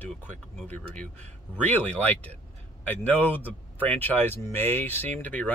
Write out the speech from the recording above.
Do a quick movie review. Really liked it. I know the franchise may seem to be running.